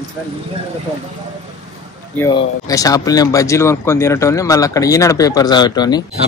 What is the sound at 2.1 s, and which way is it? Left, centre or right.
Speech, centre.